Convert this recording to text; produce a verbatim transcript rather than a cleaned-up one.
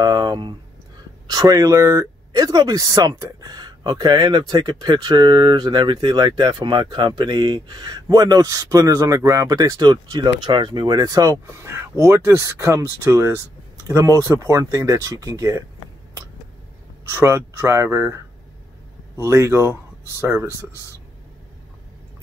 Um, trailer. It's gonna be something. Okay, I ended up taking pictures and everything like that for my company. Wasn't no splinters on the ground, but they still, you know, charged me with it. So what this comes to is the most important thing that you can get. Truck driver legal services.